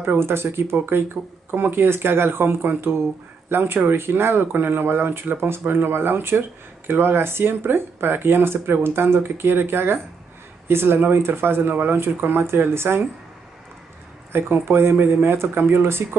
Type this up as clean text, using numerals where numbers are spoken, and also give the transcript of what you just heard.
Preguntar su equipo, ok, ¿cómo quieres que haga el home con tu launcher original o con el Nova Launcher? Le vamos a poner Nova Launcher, que lo haga siempre para que ya no esté preguntando qué quiere que haga. Y esa es la nueva interfaz del Nova Launcher con Material Design. Ahí, como pueden ver, de inmediato cambió los iconos.